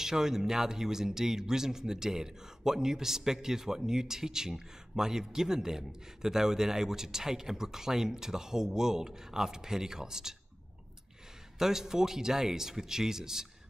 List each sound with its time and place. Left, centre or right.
0.0 s speech: centre
11.5 s speech: centre